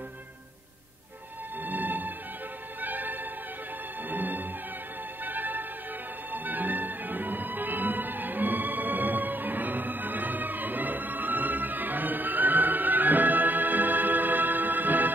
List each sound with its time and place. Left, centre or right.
1.6 s music: right